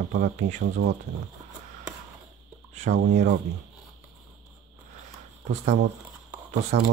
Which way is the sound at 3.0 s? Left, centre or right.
Right.